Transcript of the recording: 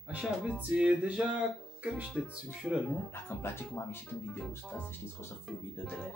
Așa, aveți, deja creșteți ușurel, nu? Dacă îmi place cum am ieșit în video ăsta, să știți că o să fur video de la el.